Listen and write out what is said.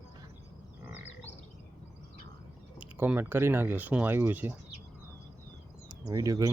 Comment કરી નાખજો શું આવ્યું છે. વિડીયો.